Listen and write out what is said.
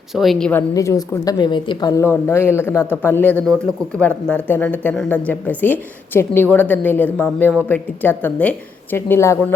So ఇంక ఇవన్నీ చూసుకుంటా మేమైతే ఈ పనిలో ఉన్నాం. వీళ్ళకి నాతో పని లేదు, నోట్లో కుక్కి పెడుతున్నారు తినండి తినండి అని చెప్పేసి. చట్నీ కూడా తినలేదు, మా అమ్మ ఏమో పెట్టిచ్చేస్తుంది. చట్నీ లేకుండా.